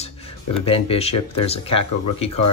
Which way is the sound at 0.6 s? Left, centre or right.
Centre.